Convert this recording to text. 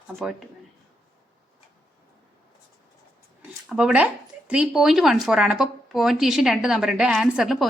അപ്പോൾ ഇവിടെ 3.14 ആണ്. അപ്പോൾ പോയിന്റ് ശേഷം രണ്ട് നമ്പറുണ്ട്. ആൻസറിൽ.